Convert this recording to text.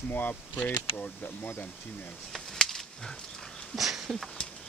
More prey for more than females.